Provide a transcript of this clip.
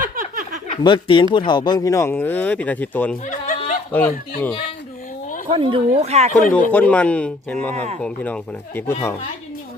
เบิกตีนผู้เฒ่าเบิ่งพี่น้องเอ้ยเป็นอาทิตย์ตนเบิ่งนี่ คนดูค่ะ คนดูคนมันเห็นบ่ครับผมพี่น้องคนนั้นตีนผู้เฒ่า